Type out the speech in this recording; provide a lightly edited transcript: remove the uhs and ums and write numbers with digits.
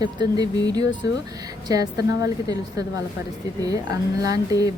చెప్తుంది. వీడియోస్ చేస్తున్న వాళ్ళకి తెలుస్తుంది వాళ్ళ పరిస్థితి. అలాంటి.